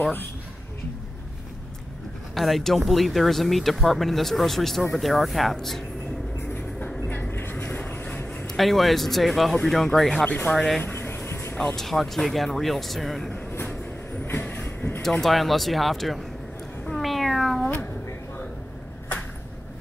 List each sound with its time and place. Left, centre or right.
2.3 s speech: centre
7.1 s vehicle: left
7.5 s vehicle: left
8.5 s speech: centre
10.2 s speech: left
10.8 s a sound: left
11.5 s speech: centre
14.2 s vehicle: left
15.0 s speech: centre
16.9 s cat: centre